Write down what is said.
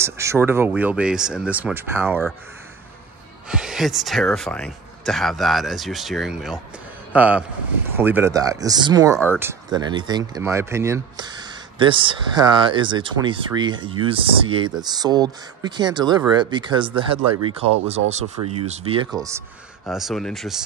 Short of a wheelbase and this much power, it's terrifying to have that as your steering wheel. I'll leave it at that. This is more art than anything, in my opinion. This is a 23 used C8 that's sold. We can't deliver it because the headlight recall was also for used vehicles. So an interest.